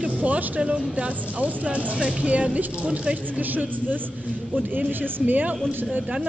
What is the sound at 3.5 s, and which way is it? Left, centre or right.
Speech, right.